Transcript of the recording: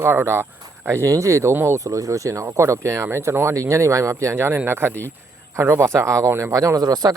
ကတော့ဒါအရင်ကြီးသုံးမဟုတ်ဆိုလို့ရှိရင်တော့အကွက်တော့ပြန်ရမယ်ကျွန်တော်ကဒီညနေပိုင်းမှာပြန်ကြတဲ့နက်ခတ်ဒီ100%အားကောင်းတယ်။ဘာကြောင့်လဲဆိုတော့စက်